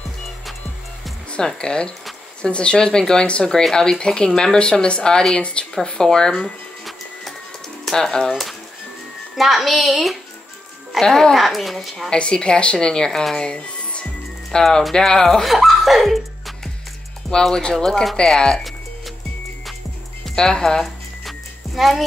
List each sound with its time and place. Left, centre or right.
1.3 s speech: centre
6.8 s printer: centre
7.9 s speech: centre
8.3 s speech: centre
11.0 s speech: centre
12.1 s speech: centre
14.5 s speech: centre
15.4 s speech: centre
17.3 s speech: centre
20.2 s speech: centre
20.8 s music: centre